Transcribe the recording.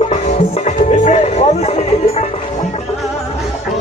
फिर से।